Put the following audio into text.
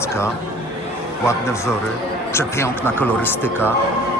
Ładne wzory, przepiękna kolorystyka.